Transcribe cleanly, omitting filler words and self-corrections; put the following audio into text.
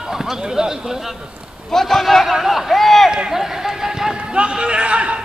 Hey!